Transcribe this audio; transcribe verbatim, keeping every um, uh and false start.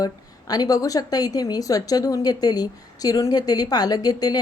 आणि बघू शकता इथे मी स्वच्छ धुवून घेतलेली, चिरून घेतलेली पालक घेतलेली.